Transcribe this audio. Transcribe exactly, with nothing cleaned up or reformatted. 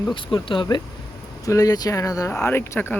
Inbox করতে হবে। চলে যাচ্ছে অ্যানাদার আরেকটা কালার।